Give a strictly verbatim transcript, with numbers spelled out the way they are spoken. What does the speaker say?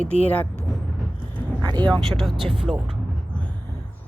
দিয়ে রাখবো। আর এই অংশটা হচ্ছে ফ্লোর।